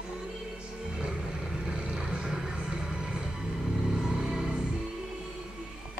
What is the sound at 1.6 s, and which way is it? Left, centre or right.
Vehicle, right.